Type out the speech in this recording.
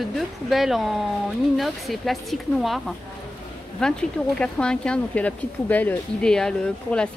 Deux poubelles en inox et plastique noir, 28,95 €. Donc il y a la petite poubelle idéale pour la salle.